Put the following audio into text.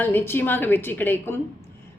நிச்சயமாக வெற்றி கிடைக்கும்.